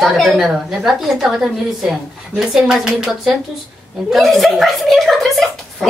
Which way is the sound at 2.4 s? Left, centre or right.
Centre.